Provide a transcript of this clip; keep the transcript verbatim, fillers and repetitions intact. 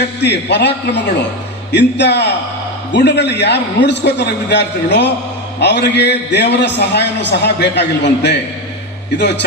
ಶಕ್ತಿ, ಪರಾಕ್ರಮಗಳು, ಇಂಥ ಗುಣಗಳು ಯಾರು ರೂಢಿಸ್ಕೋತಾರೆ ವಿದ್ಯಾರ್ಥಿಗಳು, ಅವರಿಗೆ ದೇವರ ಸಹಾಯನೂ ಸಹ ಬೇಕಾಗಿಲ್ವಂತೆ. ಇದು.